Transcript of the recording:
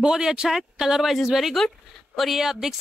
बहुत ही अच्छा है, colour wise is very good. और ये आप देख।